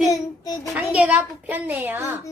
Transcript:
한 개가 뽑혔네요.